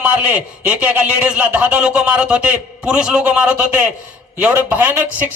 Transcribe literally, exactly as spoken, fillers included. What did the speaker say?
मारले. एका एका लेडीजला दहा दहा लोक मारत होते, पुरुष लोक मारत होते. एवढे भयानक शिक्षा.